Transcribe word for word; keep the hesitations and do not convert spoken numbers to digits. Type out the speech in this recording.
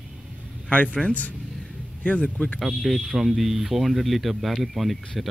Hi friends, here's a quick update from the four hundred liter barrelponic setup.